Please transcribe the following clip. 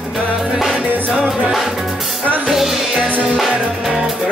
My friend is alright. I hope he has a little more.